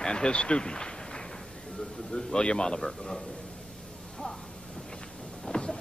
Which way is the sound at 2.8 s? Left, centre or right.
Centre.